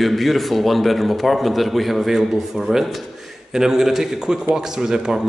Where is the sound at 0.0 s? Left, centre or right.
Centre.